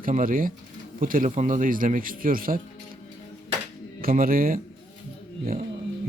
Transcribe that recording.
Kamerayı bu telefonda da izlemek istiyorsak kamerayı.